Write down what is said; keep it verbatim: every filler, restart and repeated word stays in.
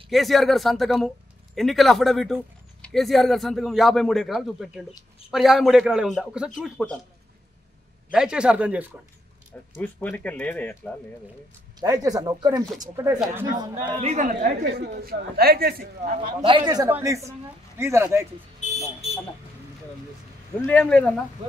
కేసీఆర్ గారి సంతకము, ఎన్నికల అఫిడవిట్, కేసీఆర్ గారి సంతకం యాభై మూడు ఎకరాలు చూపెట్టిండు. మరి యాభై మూడు ఎకరాలే ఉందా? ఒకసారి చూసిపోతాను, దయచేసి అర్థం చేసుకోండి. చూసిపోనికే లేదే, ఎట్లా లేదు. దయచేసి అన్న ఒక్క నిమిషం, ఒకటేసారి ప్లీజ్ అన్న, దయచేసి దయచేసి దయచేసి అన్న, ప్లీజ్ ప్లీజ్ అన్న, దయచేసి అన్న. లొల్లి ఏం లేదన్న.